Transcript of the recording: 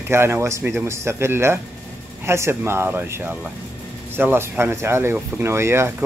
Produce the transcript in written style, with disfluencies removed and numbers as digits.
كان وأسمدة مستقلة حسب ما أرى إن شاء الله. نسأل الله سبحانه وتعالى يوفقنا وإياكم.